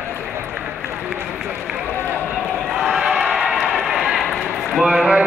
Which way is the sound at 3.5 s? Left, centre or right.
Centre.